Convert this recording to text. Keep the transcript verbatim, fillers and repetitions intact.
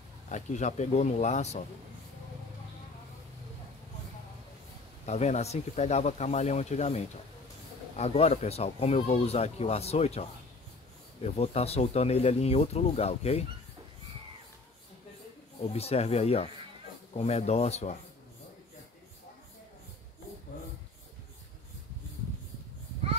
Aqui já pegou no laço, ó. Tá vendo? Assim que pegava camaleão antigamente, ó. Agora, pessoal, como eu vou usar aqui o açoite, ó, eu vou tá soltando ele ali em outro lugar, ok? Observe aí, ó, como é dócil, ó.